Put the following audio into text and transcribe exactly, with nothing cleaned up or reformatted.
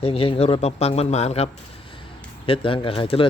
เฮงๆรวยปังๆมันหมานๆครับ เฮ็ดหยังก็ให้เจริญ